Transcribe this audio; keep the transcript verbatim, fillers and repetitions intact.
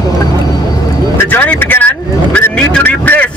The journey began with the need to replace